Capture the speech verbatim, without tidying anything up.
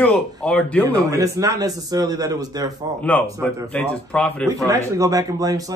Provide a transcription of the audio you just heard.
Are dealing with. you know, And it's not necessarily that it was their fault. No, but they fault. just profited from it. We can actually go back and blame slavery.